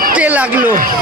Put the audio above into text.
লাগলো।